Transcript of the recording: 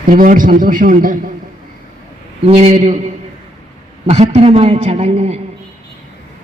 ഒരുപാട് സന്തോഷമുണ്ട് ഇങ്ങനെയൊരു മഹത്തരമായ ചടങ്ങിന്.